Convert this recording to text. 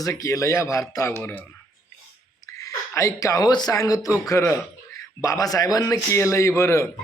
केलं या भारतावर. ऐका हो सांगतो खरं, बाबासाहेबांना केलंय बरं.